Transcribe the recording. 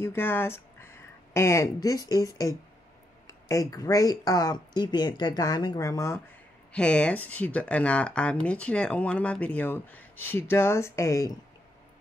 You guys. And this is a great event that Diamond Grandma has. And I mentioned it on one of my videos. She does a